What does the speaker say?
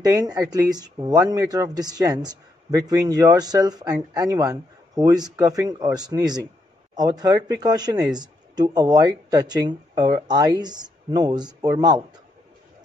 Maintain at least 1 meter of distance between yourself and anyone who is coughing or sneezing. Our third precaution is to avoid touching our eyes, nose or mouth.